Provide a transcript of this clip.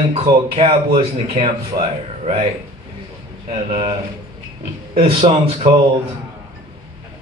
Called Cowboys in the Campfire, right? And this song's called.